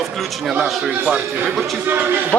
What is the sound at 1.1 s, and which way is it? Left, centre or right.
A man's voice, right.